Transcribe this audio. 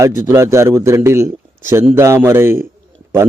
1962 செந்தாமரை.